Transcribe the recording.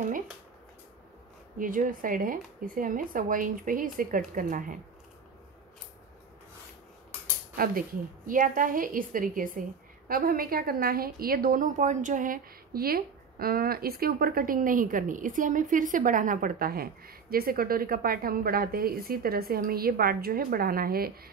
हमें ये जो साइड है इसे हमें 1.25 इंच पे ही इसे कट करना है। अब देखिए ये आता है इस तरीके से। अब हमें क्या करना है, ये दोनों पॉइंट जो है ये इसके ऊपर कटिंग नहीं करनी, इसे हमें फिर से बढ़ाना पड़ता है। जैसे कटोरी का पार्ट हम बढ़ाते हैं इसी तरह से हमें ये पार्ट जो है बढ़ाना है।